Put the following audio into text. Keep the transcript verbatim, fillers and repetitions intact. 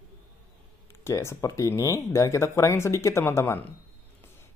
Oke, seperti ini. Dan kita kurangin sedikit teman-teman.